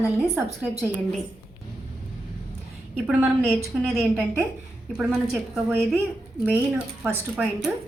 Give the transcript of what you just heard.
ఛానల్ని సబ్స్క్రైబ్ చేయండి. ఇప్పుడు మనం నేర్చుకునేది ఏంటంటే, ఇప్పుడు మనం చెప్పుకోబోయేది main first point.